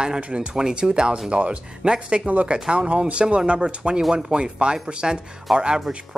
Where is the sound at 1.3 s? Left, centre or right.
Right.